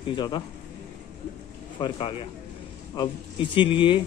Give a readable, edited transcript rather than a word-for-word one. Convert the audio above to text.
ज़्यादा फर्क आ गया। अब इसीलिए।